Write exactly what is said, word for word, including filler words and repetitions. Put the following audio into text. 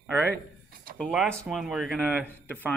All right, the last one we're gonna define.